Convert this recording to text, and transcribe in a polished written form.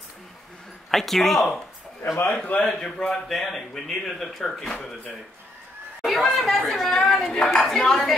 Hi, cutie. Oh, am I glad you brought Danny. We needed a turkey for the day. If you want to mess around and do your